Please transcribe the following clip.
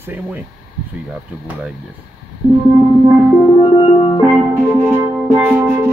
Same way. So you have to go like this.